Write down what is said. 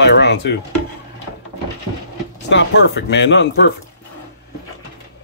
Around too. It's not perfect, man. Nothing perfect.